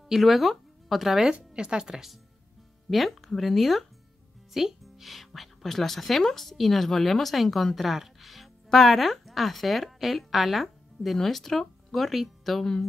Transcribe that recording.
Y luego, otra vez, estas tres. ¿Bien? ¿Comprendido? ¿Sí? Bueno, pues las hacemos y nos volvemos a encontrar para hacer el ala de nuestro gorrito.